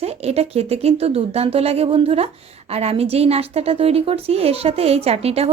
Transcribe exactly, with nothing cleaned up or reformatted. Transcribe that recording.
এটা খেতে কিন্তু দুর্দান্ত লাগে বন্ধুরা। আর আমি যেই নাস্তাটা তৈরি করছি এর সাথে এই চাটনিটা।